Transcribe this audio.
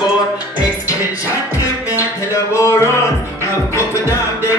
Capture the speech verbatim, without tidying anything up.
Extension clip me I tell you about run. Have couple dog them.